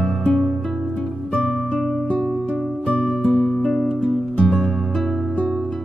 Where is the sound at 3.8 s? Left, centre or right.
Left.